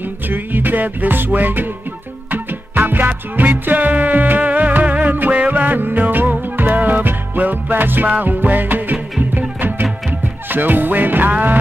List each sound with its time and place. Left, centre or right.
0.3 s music: right